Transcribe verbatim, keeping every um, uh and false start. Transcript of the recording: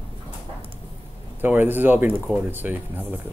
Don't worry, this has all been recorded, so you can have a look at it.